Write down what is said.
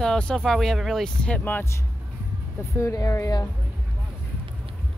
So far we haven't really hit much. The food area.